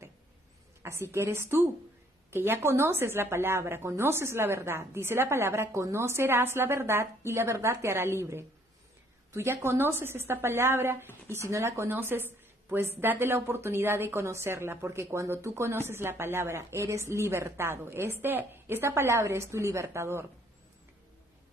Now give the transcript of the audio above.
Así que eres tú, que ya conoces la palabra, conoces la verdad. Dice la palabra, conocerás la verdad y la verdad te hará libre. Tú ya conoces esta palabra y si no la conoces, pues date la oportunidad de conocerla, porque cuando tú conoces la palabra, eres libertado. Esta palabra es tu libertador.